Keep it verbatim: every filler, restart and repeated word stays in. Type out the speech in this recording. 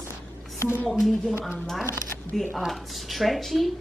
Small, medium, and large. They are stretchy.